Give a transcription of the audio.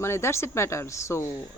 মানে that's it matter. So.